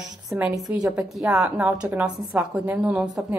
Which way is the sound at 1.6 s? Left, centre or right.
Right.